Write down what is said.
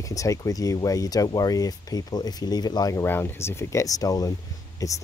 You can take with you where you don't worry if you leave it lying around, because if it gets stolen, it's